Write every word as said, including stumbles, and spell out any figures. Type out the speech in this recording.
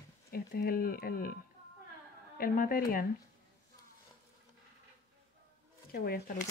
Este es el, el, el material que voy a estar utilizando.